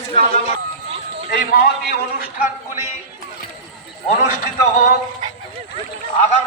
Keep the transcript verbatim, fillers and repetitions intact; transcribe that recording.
এই মহতী অনুষ্ঠানগুলি অনুষ্ঠিত হোক আগামী।